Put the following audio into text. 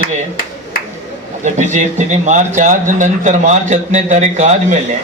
ಅದು ಬಿಸಿ ಇರ್ತೀನಿ. ಮಾರ್ಚ್ ಆದ ನಂತರ, ಮಾರ್ಚ್ 10ನೇ ತಾರೀಕು ಆದ್ಮೇಲೆ.